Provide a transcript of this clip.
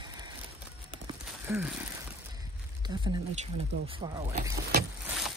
Definitely trying to go far away.